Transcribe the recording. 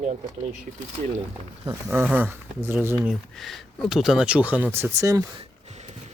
То він щепетільний. Ага, зрозумів. Ну, тут начухано це цим.